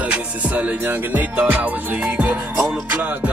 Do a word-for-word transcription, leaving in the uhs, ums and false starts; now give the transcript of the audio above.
Thuggin' since I was young and they thought I was legal. On the block.